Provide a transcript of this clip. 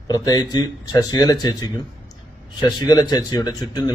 പ്രത്യേകിച്ച് ശശികല ചേച്ചിക്കും ശശികല ചേച്ചിയുടെ ചുറ്റും.